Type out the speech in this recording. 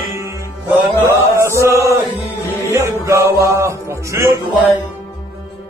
خدا صٲحب گواہ چھُے۔